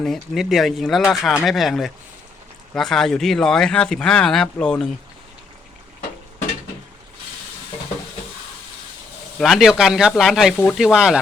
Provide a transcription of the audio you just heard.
นี้นิดเดียวจริงๆ แล้วราคาไม่แพงเลย ราคาอยู่ที่155นะครับ โลหนึ่ง ร้านเดียวกันครับ ร้านไทยฟู้ดที่ว่าแหละ